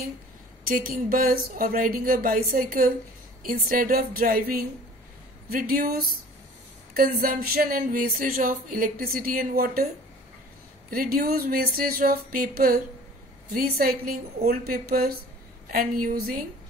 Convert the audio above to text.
Taking bus or riding a bicycle instead of driving. Reduce consumption and wastage of electricity and water. Reduce wastage of paper, recycling old papers and using